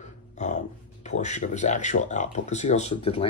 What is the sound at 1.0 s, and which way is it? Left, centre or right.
Speech, left.